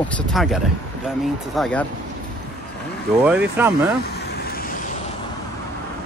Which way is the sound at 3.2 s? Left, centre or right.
Centre.